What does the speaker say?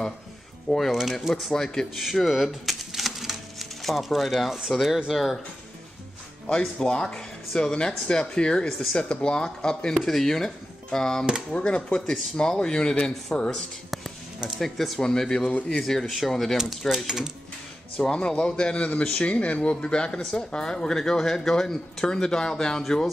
oil in. It looks like it should pop right out. So there's our ice block. So the next step here is to set the block up into the unit. We're going to put the smaller unit in first. I think this one may be a little easier to show in the demonstration. So I'm going to load that into the machine and we'll be back in a sec. All right, we're going to go ahead and turn the dial down, Jules.